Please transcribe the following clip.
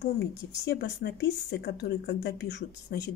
Помните, все баснописцы, которые когда пишут, значит,